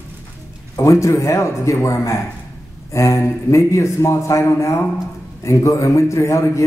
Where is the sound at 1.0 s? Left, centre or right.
Left.